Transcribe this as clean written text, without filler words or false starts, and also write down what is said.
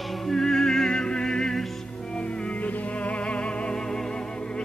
Riscaldar.